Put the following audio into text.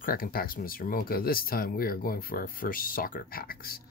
Cracking packs, Mr. Mocha. This time we are going for our first soccer packs.